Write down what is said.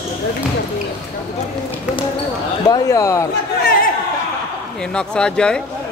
Bayar. Enak saja e.